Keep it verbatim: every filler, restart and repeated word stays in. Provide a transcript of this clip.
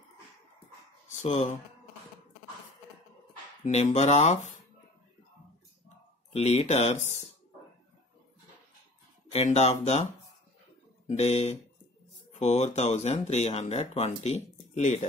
So number of liters end of the day four thousand three hundred twenty liters.